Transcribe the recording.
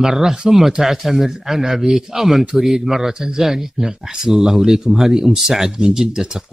مرة، ثم تعتمر عن أبيك أو من تريد مرة ثانية. نعم. أحسن الله إليكم. هذه أم سعد من جدة.